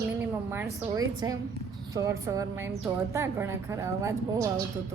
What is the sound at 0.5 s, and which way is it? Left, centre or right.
A woman's voice, centre.